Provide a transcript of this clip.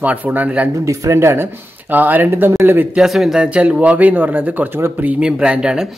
Smart ഫോണാണ്. രണ്ടും different ആണ്. ആ രണ്ടും തമ്മിലുള്ള വ്യത്യാസം എന്താണെന്ന് വെച്ചാൽ ഹുവാവേ എന്ന് പറയുന്നത് കുറച്ചും കൂടെ പ്രീമിയം ബ്രാൻഡാണ്.